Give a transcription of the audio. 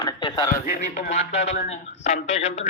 నమస్తే సార్, అది మీతో మాట్లాడాలని సంతోషంతో.